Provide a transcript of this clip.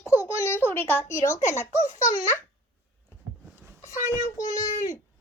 코 고는 소리가 이렇게나 컸었나? 사냥꾼은.